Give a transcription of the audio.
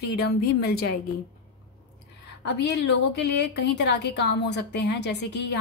Freedom भी मिल जाएगी। अब ये लोगों के लिए कई तरह के काम हो सकते हैं, जैसे कि।